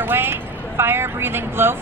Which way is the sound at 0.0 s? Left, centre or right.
Right.